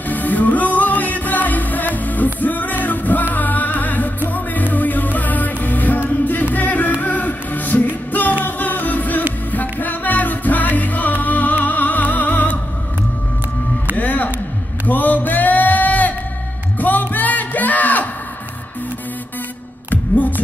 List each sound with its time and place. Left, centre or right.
0.1 s music: left
13.9 s music: left
14.9 s a sound: left
16.8 s music: left
19.9 s music: left